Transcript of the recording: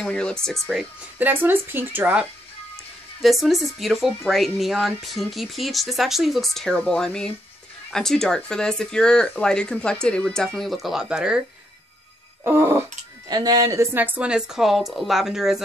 When your lipsticks break. The next one is Pink Drop. This one is this beautiful bright neon pinky peach. This actually looks terrible on me. I'm too dark for this. If you're lighter complected, it would definitely look a lot better. Oh, and then this next one is called Lavenderism.